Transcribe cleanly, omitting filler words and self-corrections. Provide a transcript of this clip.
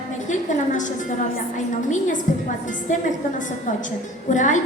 Не тільки на наше здоров'я, а й на вміння спілкуватися з тими, хто нас оточує. У реальному.